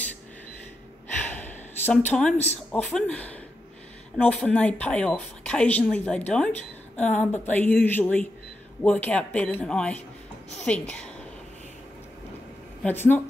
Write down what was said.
Sometimes, often, and often they pay off. Occasionally they don't, but they usually work out better than I think. But it's not